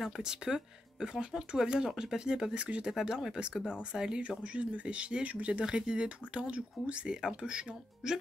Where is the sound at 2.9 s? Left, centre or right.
Centre.